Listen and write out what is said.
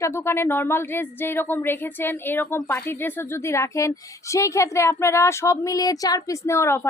একটা দোকানে normal dress যেই রকম রেখেছেন, এরকম পার্টি ড্রেসও যদি রাখেন, সেই ক্ষেত্রে আপনারা সব মিলিয়ে 4 পিস নেওয়ার অফার।